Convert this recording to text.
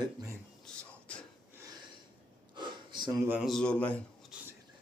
Etmeyin. 36. Sınırlarınızı zorlayın. 37.